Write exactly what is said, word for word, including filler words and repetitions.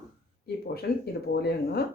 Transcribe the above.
ഈ പോർഷൻ ഇതുപോലെ അങ്ങ്.